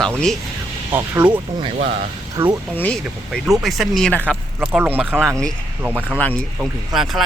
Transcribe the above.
สานี้ ออกทะลุตรงไหนวะทะลุตรงนี้เดี๋ยวผมไปลุไปเส้นนี้นะครับ แล้วก็ลงมาข้างล่างนี้ ลงมาข้างล่างนี้ ตรงถึงข้างล่างข้างล่าง.